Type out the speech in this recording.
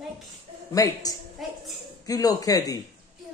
Made. Made. ပြုလုပ်ခဲ့သည်။